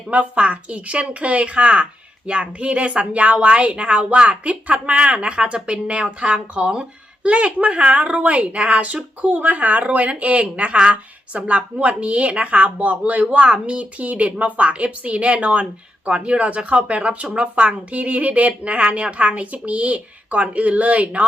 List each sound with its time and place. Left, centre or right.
0.1 s speech: right